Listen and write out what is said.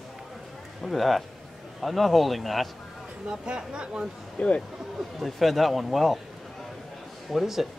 Look at that. I'm not holding that. I'm not patting that one. Do it. They fed that one well. What is it?